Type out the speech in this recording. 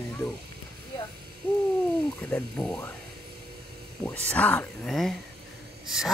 Though. Yeah. Ooh, look at that boy. Boy, solid, man. Solid.